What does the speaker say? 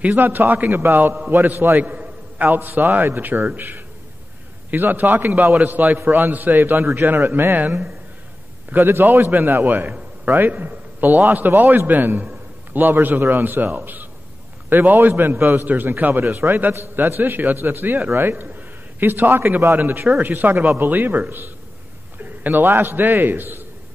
He's not talking about what it's like outside the church. He's not talking about what it's like for unsaved, unregenerate man, because it's always been that way, right? The lost have always been lovers of their own selves. They've always been boasters and covetous, right? That's issue. That's the it, right? He's talking about in the church. He's talking about believers. In the last days,